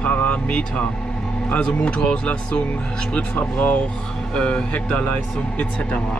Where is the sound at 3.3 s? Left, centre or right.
Left.